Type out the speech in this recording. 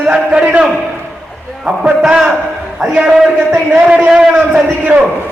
கடினம். அப்பத்தான் அதிகார வர்க்கத்தை நேரடியாக நாம் சந்திக்கிறோம்.